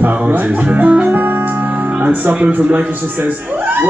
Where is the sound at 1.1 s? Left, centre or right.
Right.